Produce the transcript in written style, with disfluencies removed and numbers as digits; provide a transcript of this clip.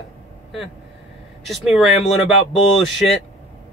Just me rambling about bullshit.